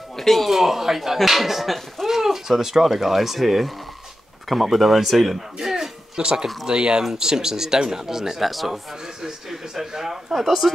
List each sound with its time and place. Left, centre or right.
0.1 s speech: centre
0.5 s speech: centre
5.6 s a sound: centre
6.7 s speech: right
8.4 s speech: centre